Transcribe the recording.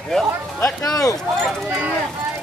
Yep. Let go.